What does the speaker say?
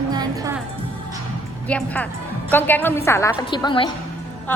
งานค่ะ เยี่ยมค่ะกองแก๊งเรามีสาระสักคลิปบ้างไหม?